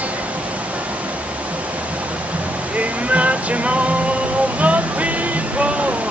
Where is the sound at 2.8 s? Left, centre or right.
Right.